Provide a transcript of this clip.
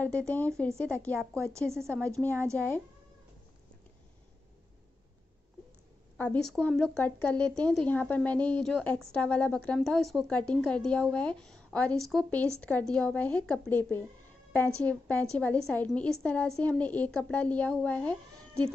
कर देते हैं फिर से, ताकि आपको अच्छे से समझ में आ जाए। अब इसको हम लोग कट कर लेते हैं। तो यहाँ पर मैंने ये जो एक्स्ट्रा वाला बकरम था उसको कटिंग कर दिया हुआ है और इसको पेस्ट कर दिया हुआ है कपड़े पे, पैंचे वाले साइड में। इस तरह से हमने एक कपड़ा लिया हुआ है। जितना।